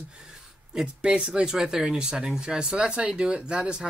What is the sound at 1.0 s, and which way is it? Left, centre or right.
Speech, centre.